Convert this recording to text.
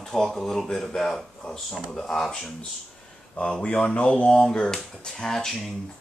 Talk a little bit about some of the options. We are no longer attaching.